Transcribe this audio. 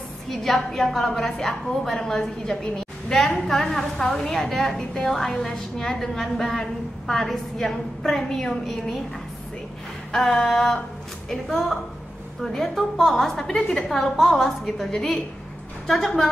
Hijab yang kolaborasi aku bareng Lozi Hijab ini. Dan kalian harus tahu ini ada detail eyelashnya dengan bahan Paris yang premium ini, asik. Ini tuh dia tuh polos tapi dia tidak terlalu polos gitu. Jadi cocok banget.